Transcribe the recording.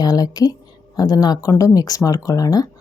ಏಲಕ್ಕಿ ಅದನ್ನು ಹಾಕ್ಕೊಂಡು ಮಿಕ್ಸ್ ಮಾಡ್ಕೊಳ್ಳೋಣ.